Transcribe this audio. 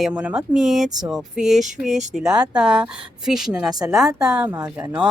Ayaw mo na mag-meat, so fish, fish, dilata, fish na nasa lata, mga ganon.